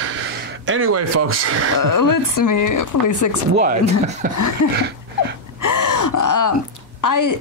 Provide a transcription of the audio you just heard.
Anyway, folks. Let me please explain. What? I